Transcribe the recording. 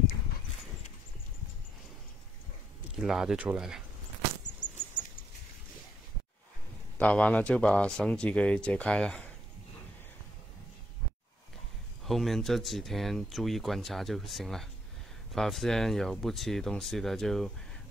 一拉就出来了。打完了就把绳子给解开了。后面这几天注意观察就行了，发现有不吃东西的就。